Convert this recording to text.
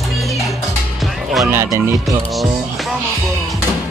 On natin dito.